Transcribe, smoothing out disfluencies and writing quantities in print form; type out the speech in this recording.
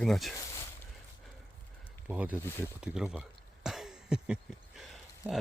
Gnać. Pochodzę tutaj po tych rowach.